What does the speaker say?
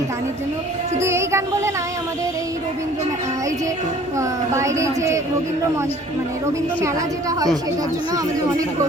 গানের জন্য শুধু এই গান বলে নয়, আমাদের এই রবীন্দ্র এই যে বাইরে যে রবীন্দ্র মঞ্চ, মানে রবীন্দ্র মেলা যেটা হয়, সেটার জন্য আমাদের অনেক।